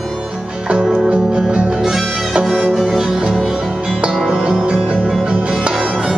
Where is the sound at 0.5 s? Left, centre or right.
Centre.